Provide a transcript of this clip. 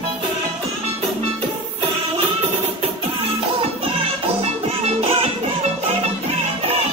(no speech)